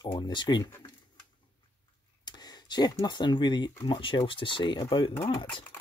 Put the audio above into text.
on the screen. So yeah, nothing really much else to say about that.